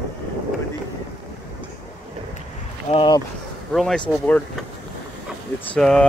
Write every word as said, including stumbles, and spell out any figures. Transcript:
Windy. Um, real nice little board. It's uh,